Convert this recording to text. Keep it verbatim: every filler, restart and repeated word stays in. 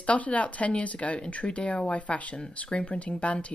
Started out ten years ago in true D I Y fashion, screen printing band